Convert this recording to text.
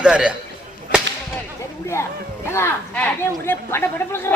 சரி விடு. ஏங்க, அதே ஒரே பட படப்படுற.